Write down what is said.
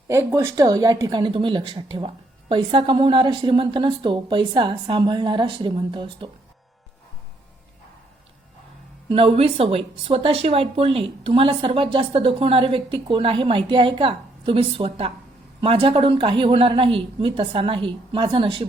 एक गोष्ट या ठिकाणी तुम्ही लक्षात ठेवा, पैसा कमवणारा श्रीमंत नसतो, पैसा सांभाळणारा श्रीमंत असतो. नववी सवय, स्वतःशी वाईट बोलणे. तुम्हाला सर्वात जास्त दुखवणारी व्यक्ती कोण आहे माहिती आहे का? तुम्ही स्वतः. माझ्याकडून काही होणार नाही, मी तसा नाही, माझं नशीब.